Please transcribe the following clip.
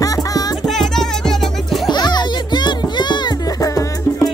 Me tired already, me tired. Ah, you good, good.